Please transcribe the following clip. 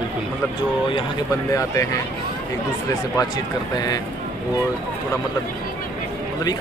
मतलब जो यहाँ के बंदे आते हैं एक दूसरे से बातचीत करते हैं, वो थोड़ा मतलब एक।